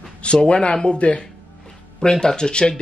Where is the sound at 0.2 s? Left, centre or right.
Left.